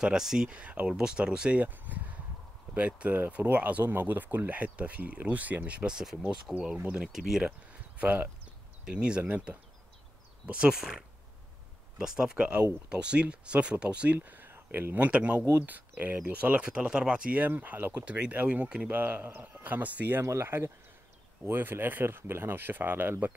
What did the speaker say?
России أو البوسطه الروسية. بقت فروع أظن موجودة في كل حتة في روسيا، مش بس في موسكو أو المدن الكبيرة. فالميزه ان انت بصفر доставка أو توصيل، صفر توصيل، المنتج موجود، بيوصل لك في 3 4 أيام، لو كنت بعيد قوي ممكن يبقى 5 أيام ولا حاجة. وفي الآخر بالهنا والشفا على قلبك.